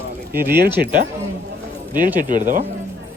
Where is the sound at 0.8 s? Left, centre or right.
Right.